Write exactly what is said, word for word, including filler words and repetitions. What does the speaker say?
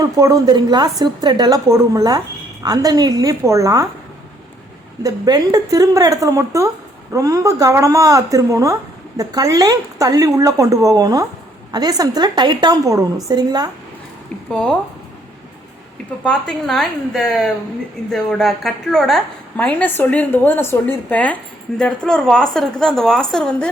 போடுவோம் தெரியுங்களா? சில்க் த்ரெட்டெல்லாம் போடுவோம்ல, அந்த நீட்லேயும் போடலாம். இந்த பெண்டு திரும்புகிற இடத்துல மட்டும் ரொம்ப கவனமாக திரும்பணும். இந்த கல்லையும் தள்ளி உள்ளே கொண்டு போகணும். அதே சமயத்தில் டைட்டாகவும் போடணும், சரிங்களா? இப்போது இப்போ பார்த்தீங்கன்னா இந்த இதோட கட்டிலோட மைனஸ் சொல்லியிருந்த போது நான் சொல்லியிருப்பேன், இந்த இடத்துல ஒரு வாசர் இருக்குது. அந்த வாசர் வந்து.